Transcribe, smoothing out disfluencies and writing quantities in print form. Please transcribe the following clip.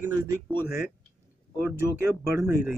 के नज़दीक पौध है और जो कि अब बढ़ नहीं रही।